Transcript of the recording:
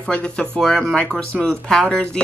For the Sephora Microsmooth powders,